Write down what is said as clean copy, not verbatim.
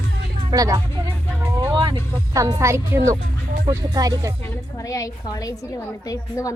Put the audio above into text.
ഇവിടെതാ സംസാരിക്കുന്നു കൂട്ടുകാരികൾ. ഞങ്ങൾ കുറേ ആയി കോളേജിൽ വന്നിട്ട് ഇന്ന്.